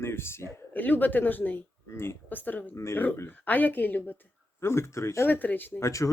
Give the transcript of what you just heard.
Не всі. Любите ножний? Ні, По старовині. Не люблю. А який любите? Електричний. Електричний. А чого?